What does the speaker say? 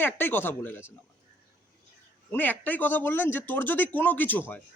একটাই কথা বলে গেছেন আমার, উনি একটাই কথা বললেন যে তোর যদি কোনো কিছু হয়।